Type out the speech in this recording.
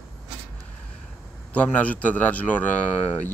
Doamne ajută, dragilor!